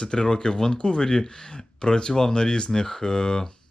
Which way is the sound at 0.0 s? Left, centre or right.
Left.